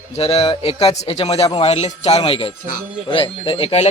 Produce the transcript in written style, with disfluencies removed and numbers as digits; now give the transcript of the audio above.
जर एकाच याच्यामध्ये आपण वायरलेस चार माईक आहेत, बरोबर आहे? तर एकाला.